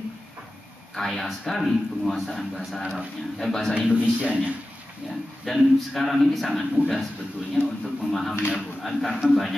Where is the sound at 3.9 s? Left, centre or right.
Right.